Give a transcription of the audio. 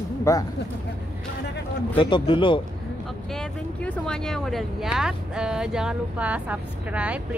Mbak, tutup dulu. Oke, thank you semuanya yang udah lihat. Jangan lupa subscribe.